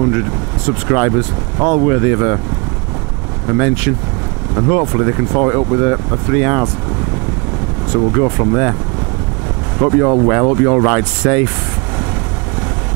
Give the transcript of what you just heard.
200 subscribers, all worthy of a mention, and hopefully they can follow it up with a 3 R's. So we'll go from there. Hope you're all well, hope you all ride safe.